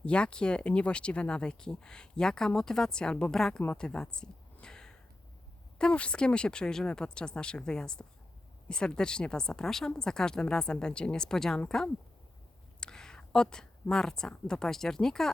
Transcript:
Jakie niewłaściwe nawyki, jaka motywacja albo brak motywacji. Temu wszystkiemu się przyjrzymy podczas naszych wyjazdów. I serdecznie Was zapraszam. Za każdym razem będzie niespodzianka. Od marca do października.